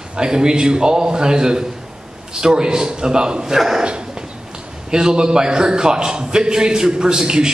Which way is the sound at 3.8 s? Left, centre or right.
Right.